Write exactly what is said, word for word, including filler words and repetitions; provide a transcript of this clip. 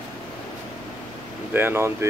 Then on the